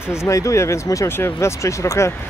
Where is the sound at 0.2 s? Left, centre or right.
Left.